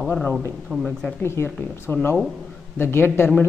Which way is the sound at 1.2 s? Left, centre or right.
Left.